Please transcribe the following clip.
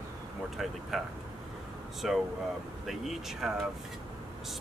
more tightly packed. So they each have a